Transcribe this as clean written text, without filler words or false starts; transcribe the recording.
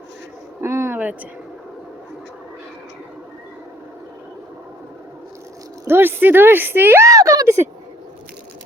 বেড়াচ্ছে। ধরছি ধরছি, কামড় দিছে।